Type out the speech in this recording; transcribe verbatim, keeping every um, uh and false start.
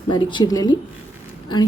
बारीक चिरलेली. आणि.